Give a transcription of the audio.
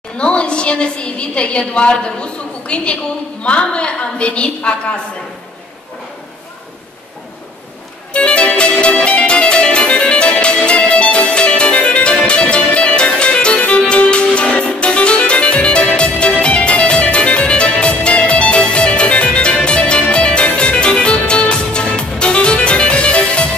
Din nou în scenă se invită Eduard Rusu cu cântecul Mamă, am venit acasă.